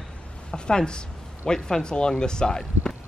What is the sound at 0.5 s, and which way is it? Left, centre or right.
A woman's voice, left.